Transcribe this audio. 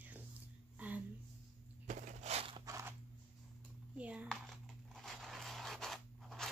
Yeah.